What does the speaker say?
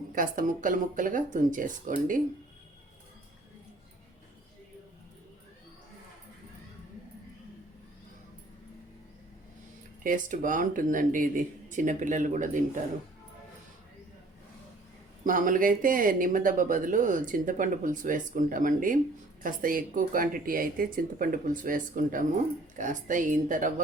కాస్త ముక్కలు ముక్కలుగా తుంచేసుకోండి. టేస్ట్ బాగుంటుందండి ఇది, చిన్నపిల్లలు కూడా తింటారు. మామూలుగా అయితే నిమ్మదబ్బ బదులు చింతపండు పులుసు వేసుకుంటామండి. కాస్త ఎక్కువ క్వాంటిటీ అయితే చింతపండు పులుసు వేసుకుంటాము. కాస్త ఇంత రవ్వ.